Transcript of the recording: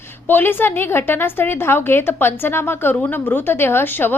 पोलिसांनी घटनास्थळी धाव घेत पंचनामा करून मृतदेह शव.